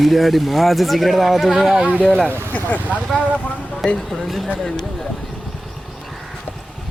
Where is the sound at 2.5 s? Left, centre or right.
Left.